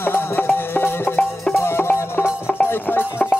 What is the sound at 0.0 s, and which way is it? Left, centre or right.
Music, left.